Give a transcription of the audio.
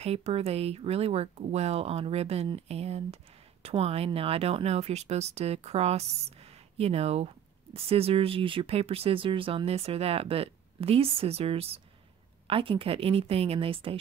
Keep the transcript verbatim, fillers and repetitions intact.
Paper, they really work well on ribbon and twine. Now, I don't know if you're supposed to cross, you know, scissors, use your paper scissors on this or that, but these scissors, I can cut anything and they stay.